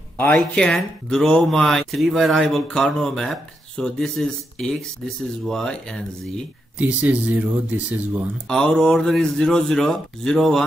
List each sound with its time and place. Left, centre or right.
0.2 s speech: centre